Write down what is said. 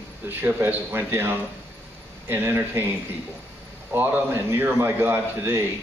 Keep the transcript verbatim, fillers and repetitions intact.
The ship as it went down and entertaining people. Autumn and Nearer My God Today.